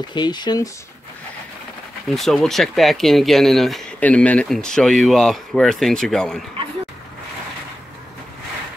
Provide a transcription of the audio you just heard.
Locations. And so we'll check back in again in a minute and show you where things are going.